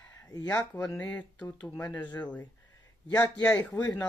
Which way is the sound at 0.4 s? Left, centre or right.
Centre.